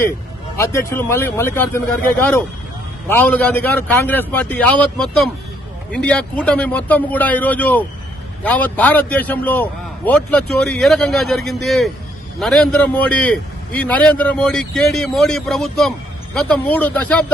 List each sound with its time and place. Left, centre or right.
0.5 s speech: centre
3.1 s a man's voice: centre